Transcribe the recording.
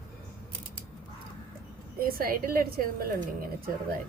ഈ സൈഡിലൊരു ചെതുമ്പലുണ്ട് ഇങ്ങനെ ചെറുതായിട്ട്.